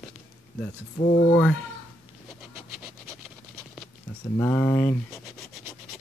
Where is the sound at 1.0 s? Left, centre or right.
Left.